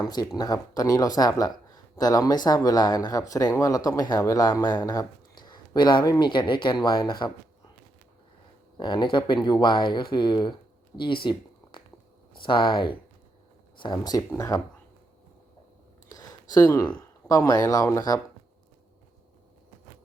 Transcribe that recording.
30 นะครับ ตอนนี้เราทราบละ แต่เราไม่ทราบเวลานะครับ แสดงว่าเราต้องไปหาเวลามานะครับ เวลาไม่มีแกน x แกน y นะครับ นี่ก็เป็น uy ก็คือ 20 sin 30 นะครับ ซึ่งเป้าหมายเรานะครับ